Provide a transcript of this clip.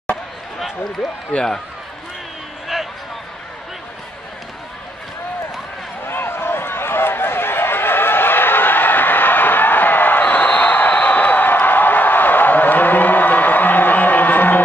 That's the way to do it. Yeah.